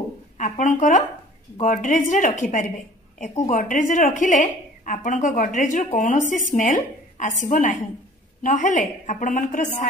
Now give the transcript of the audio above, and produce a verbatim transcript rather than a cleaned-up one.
ଆପଣଙ୍କର ଗଡରେଜରେ ରଖିପାରିବେ। ଏକୁ ଗଡରେଜରେ ରଖିଲେ ଆପଣଙ୍କ ଗଡରେଜରୁ କୌଣସି ସ୍ମେଲ୍ ଆସିବ ନାହିଁ। ନହେଲେ ଆପଣମାନଙ୍କର।